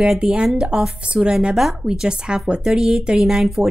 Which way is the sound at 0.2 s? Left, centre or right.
Centre.